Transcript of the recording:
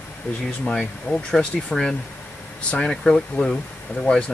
Is use my old trusty friend cyanoacrylic glue, otherwise